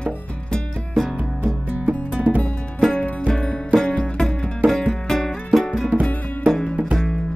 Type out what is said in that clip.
(no speech)